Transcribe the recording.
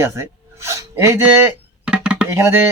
আছে। এই যে এখানে যে।